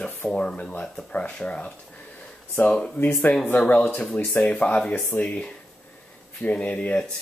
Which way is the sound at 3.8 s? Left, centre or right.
Centre.